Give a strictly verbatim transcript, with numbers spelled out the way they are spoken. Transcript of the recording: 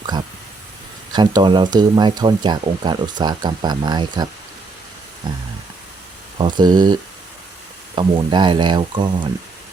ครับ ขั้นตอนเราซื้อไม้ท่อนจากองค์การอุตสาหกรรมป่าไม้ครับ อ พอซื้อ ประมูลได้แล้วก็